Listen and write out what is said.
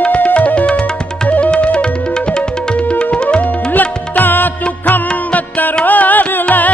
لتاں توں کھنب تروڑ لے۔